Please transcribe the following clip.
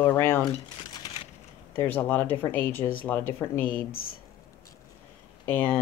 Around, there's a lot of different ages, a lot of different needs. And